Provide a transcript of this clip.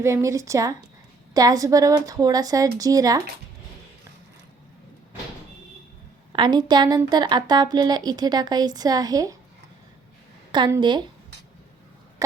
हिरव्या मिरच्या, त्याचबरोबर थोडासा जिरा आणि त्यानंतर आता आपल्याला इथे टाकायचं आहे कांदे.